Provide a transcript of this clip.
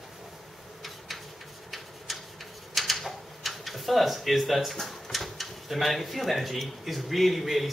The first is that the magnetic field energy is really, really